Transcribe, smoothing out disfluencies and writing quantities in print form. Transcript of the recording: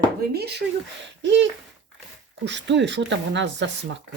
Вимішую і куштую, що там у нас за смаком.